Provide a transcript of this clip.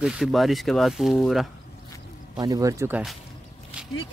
इतनी बारिश के बाद पूरा पानी भर चुका है।